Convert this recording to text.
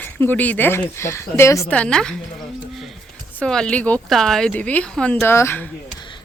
ಗುಡಿ ಇದೆ, ದೇವಸ್ಥಾನ. ಸೊ ಅಲ್ಲಿಗೆ ಹೋಗ್ತಾ ಇದ್ದೀವಿ. ಒಂದು.